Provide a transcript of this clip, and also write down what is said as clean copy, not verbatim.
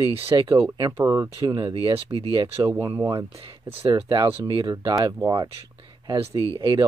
The Seiko Emperor Tuna, the SBDX 011. It's their 1,000 meter dive watch. Has the 8L